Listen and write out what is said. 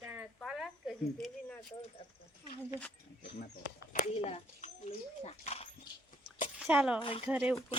ચાલો હવે ઘરે ઉપર.